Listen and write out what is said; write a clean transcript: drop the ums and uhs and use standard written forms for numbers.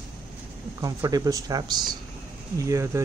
Comfortable straps. Here the